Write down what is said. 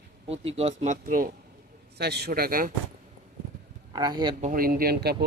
প্রতি গজ মাত্র 400 টাকা। 2.5 হাত বহর ইন্ডিয়ান কাপড়।